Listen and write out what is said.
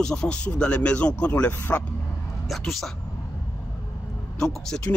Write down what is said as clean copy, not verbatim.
Nos enfants souffrent dans les maisons quand on les frappe. Il y a tout ça. Donc, c'est une